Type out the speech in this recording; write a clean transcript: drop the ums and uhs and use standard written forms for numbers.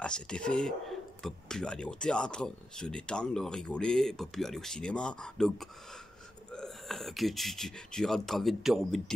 À cet effet, on peut plus aller au théâtre, se détendre, rigoler, on peut plus aller au cinéma. Donc, que tu rentres à 20h ou 21h.